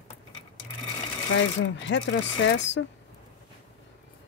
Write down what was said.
Faz um retrocesso.